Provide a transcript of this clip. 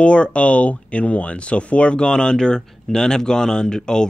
4-0-1. So 4 have gone under, none have gone over.